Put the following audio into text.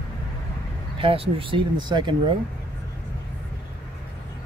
Passenger seat in the second row.